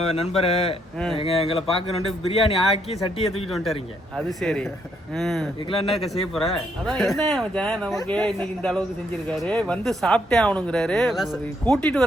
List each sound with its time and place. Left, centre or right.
0.0 s speech: centre
4.2 s speech: centre